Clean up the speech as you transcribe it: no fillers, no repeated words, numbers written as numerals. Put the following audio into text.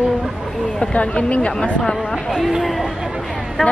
Pegang ini nggak masalah. Iya.